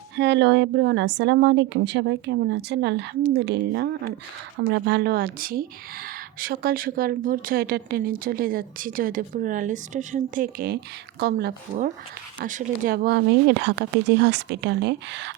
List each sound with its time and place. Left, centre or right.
0.2 s speech: right